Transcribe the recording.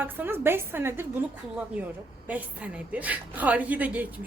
Baksanız 5 senedir bunu kullanıyorum. 5 senedir. Tarihi de geçmiş.